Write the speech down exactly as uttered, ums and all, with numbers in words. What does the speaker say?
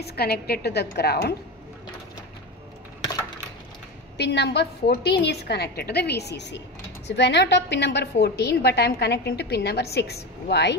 Is connected to the ground. Pin number fourteen is connected to the V C C. So we are not of pin number fourteen, but I am connecting to pin number six. Why?